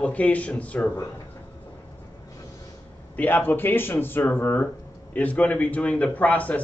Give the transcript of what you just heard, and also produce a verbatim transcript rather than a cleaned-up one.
Application server. The application server is going to be doing the process.